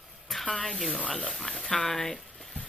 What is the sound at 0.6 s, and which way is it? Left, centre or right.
Speech, centre.